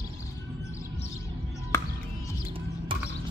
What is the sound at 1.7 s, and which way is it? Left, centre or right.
Music, centre.